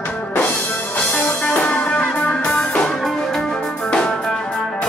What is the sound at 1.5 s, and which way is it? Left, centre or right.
Music, left.